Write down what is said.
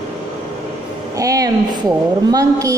M for monkey.